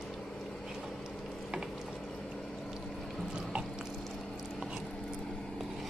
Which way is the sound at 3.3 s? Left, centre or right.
Centre.